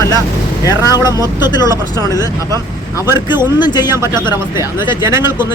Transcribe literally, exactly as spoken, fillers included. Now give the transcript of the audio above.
അല്ല, എറണാകുളം മൊത്തത്തിലുള്ള പ്രശ്നമാണിത്. അപ്പം അവർക്ക് ഒന്നും ചെയ്യാൻ പറ്റാത്തൊരവസ്ഥയാണ്. എന്ന് വെച്ചാൽ ജനങ്ങൾക്കൊന്നും.